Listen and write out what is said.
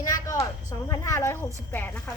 หน้าก็ 2568 นะคะ